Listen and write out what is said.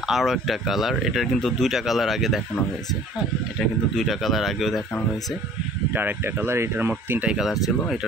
আরও একটা কালার, এটার কিন্তু দুইটা কালার আগে দেখানো হয়েছে। হ্যাঁ, এটা কিন্তু দুইটা কালার আগেও দেখানো হয়েছে। এটা আরেকটা কালার, এটার মোট তিনটাই কালার ছিল। এটা।